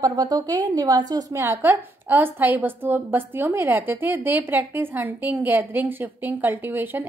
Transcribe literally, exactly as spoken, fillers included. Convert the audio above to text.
पर्वतों के निवासी उसमें आकर अस्थायी बस्तियों में रहते थे। They practice hunting, gathering, shifting cultivation.